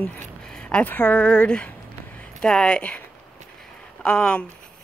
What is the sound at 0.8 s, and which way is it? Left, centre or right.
Speech, left.